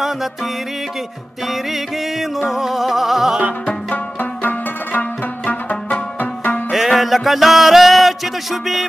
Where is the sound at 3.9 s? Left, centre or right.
Left.